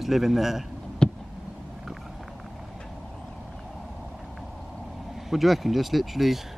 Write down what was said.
Living there. What do you reckon? Just literally.